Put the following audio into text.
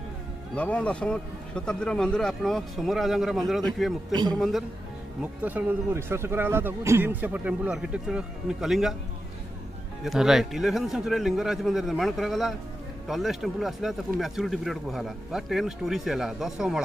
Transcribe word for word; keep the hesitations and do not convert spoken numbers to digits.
ନବମ ଦଶମ ଶତାବ୍ଦୀର ମନ୍ଦିର। ଆପଣ ସୋମରାଜାଙ୍କର ମନ୍ଦିର ଦେଖିବେ, ମୁକ୍ତେଶ୍ୱର ମନ୍ଦିର। ମୁକ୍ତେଶ୍ୱର ମନ୍ଦିରକୁ ରିସର୍ଚ୍ଚ କରାଗଲା, ତାକୁ gems of temple architecture in Kalinga. ଯେତେବେଳେ Right. Eleven ସେଞ୍ଚୁରୀରେ ଲିଙ୍ଗରାଜ ମନ୍ଦିର ନିର୍ମାଣ କରାଗଲା, ଟଲେଷ୍ଟ ଟେମ୍ପୁଲ ଆସିଲା, ତାକୁ ମ୍ୟାଚୁରିଟି ପିରିୟଡ଼ କୁହାଗଲା ବା ଟେନ୍ ଷ୍ଟୋରିଜ୍ ହେଲା, ଦଶ ମହଲା।